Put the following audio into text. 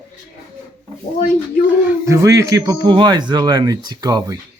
Ой, ё. Диви, який попугай зелений цікавий.